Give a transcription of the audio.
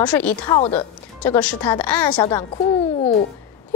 是一套的，这个是它的小短裤。